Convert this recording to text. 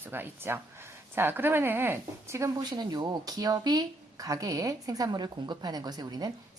수가 있죠. 자, 그러면은 지금 보시는 요 기업이 가게에 생산물을 공급하는 것을 우리는